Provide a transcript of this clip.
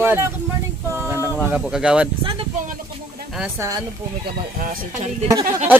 Good morning po. Magandang umaga po, Kagawad. Saan po ang ano po, madam? Sa ano po may sa charity. Ay,